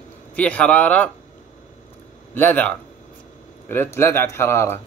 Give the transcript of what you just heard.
في حرارة لذعة، عرفت؟ لذعة حرارة.